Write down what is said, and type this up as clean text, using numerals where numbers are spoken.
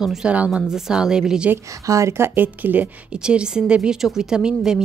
Sonuçlar almanızı sağlayabilecek harika, etkili, içerisinde birçok vitamin ve